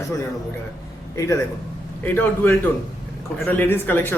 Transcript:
499 টাকা। এইটা দেখুন, এটাও ডুয়েল টোন, একটা লেডিস কালেকশন।